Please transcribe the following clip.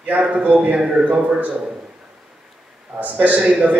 You have to go beyond your comfort zone, especially in the